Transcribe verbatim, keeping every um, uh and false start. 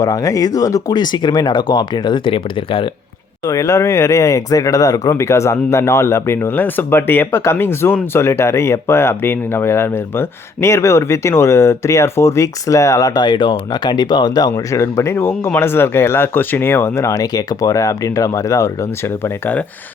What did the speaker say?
போகிறாங்க. இது வந்து கூடிய சீக்கிரமே நடக்கும் அப்படின்றது தெரியப்படுத்தியிருக்காரு. ஸோ எல்லாருமே நிறைய எக்ஸைட்டடாக தான் இருக்கிறோம். Because அந்த நாள் அப்படின்னு இல்லை. ஸோ பட் எப்போ கம்மிங் சூன் சொல்லிட்டாரு. எப்போ அப்படின்னு நம்ம எல்லாருமே இருப்போம். நியர்பை ஒரு வித்தின் ஒரு three R four வீக்ஸில் allot ஆகிடும். நான் கண்டிப்பாக வந்து அவங்க ஷெடியூல் பண்ணி உங்கள் மனசில் இருக்க எல்லா கொஸ்டினையும் வந்து நானே கேட்க போகிறேன் அப்படின்ற மாதிரி தான் அவர்கிட்ட வந்து ஷெடியூல் பண்ணியிருக்காரு.